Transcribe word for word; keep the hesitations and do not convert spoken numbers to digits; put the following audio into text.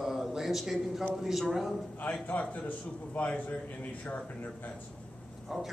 uh, landscaping companies around? I talked to the supervisor and they sharpened their pencil. Okay.